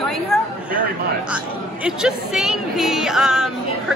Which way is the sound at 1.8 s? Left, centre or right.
Centre.